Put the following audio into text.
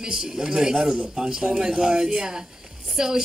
Let me tell you, that was a punchline. Oh my God. Yeah. So.